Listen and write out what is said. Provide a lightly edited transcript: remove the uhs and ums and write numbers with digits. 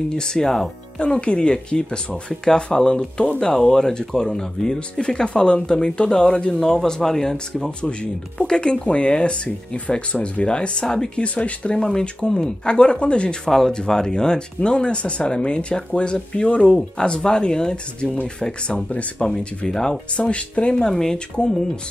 inicial. Eu não queria aqui, pessoal, ficar falando toda hora de coronavírus e ficar falando também toda hora de novas variantes que vão surgindo. Porque quem conhece infecções virais sabe que isso é extremamente comum. Agora, quando a gente fala de variante, não necessariamente a coisa piorou. As variantes de uma infecção, principalmente viral, são extremamente comuns.